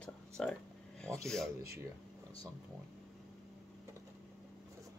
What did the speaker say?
So I'll have to go this year at some point.